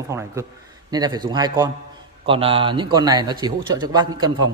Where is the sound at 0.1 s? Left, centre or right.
Centre.